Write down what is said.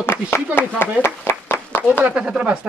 Ti sicoli, capit? O ve la testa.